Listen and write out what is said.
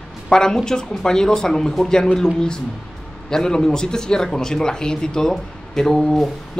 Para muchos compañeros a lo mejor ya no es lo mismo. Ya no es lo mismo. Sí te sigue reconociendo la gente y todo, pero no.